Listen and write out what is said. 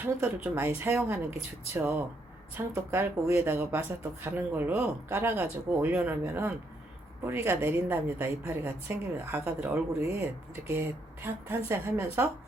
상토를 좀 많이 사용하는 게 좋죠. 상토 깔고 위에다가 마사토 가는 걸로 깔아가지고 올려놓으면은 뿌리가 내린답니다. 이파리가 생기면 아가들 얼굴이 이렇게 탄생하면서.